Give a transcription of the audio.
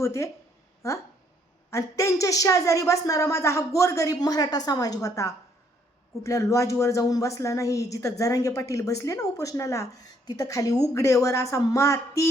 होते. हां, आणि त्यांच्या शेजारी बसणारा माझा हा गोरगरीब मराठा समाज होता. कुठल्या लॉजवर जाऊन बसला नाही. जिथं जरांगे पाटील बसले ना उपोषणाला, तिथं खाली उघडेवर असा माती.